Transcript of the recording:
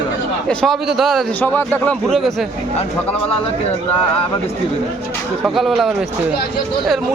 এ সবই তো ধরা যাচ্ছে, সবার দেখলাম ঘুরে গেছে। সকালবেলা আবার বেচতে হবে। সকালবেলা আবার বেচতে হবে। এর।